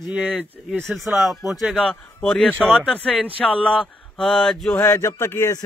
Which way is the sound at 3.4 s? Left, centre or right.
Centre.